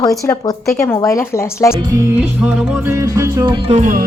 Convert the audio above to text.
হয়েছিল, প্রত্যেকে মোবাইলে ফ্ল্যাশ লাইট। কি সর্বনেশ চোখ তোমার।